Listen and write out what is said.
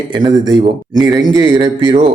எனது தெய்வம், நீர் எங்கே இறைப்பீரோ